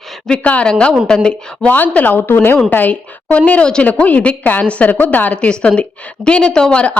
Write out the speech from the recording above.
వికారంగా ఉంటుంది. వాంతులు అవుతూనే ఉంటాయి. కొన్ని రోజులకు ఇది క్యాన్సర్కు దారితీస్తుంది. దీనితో వారు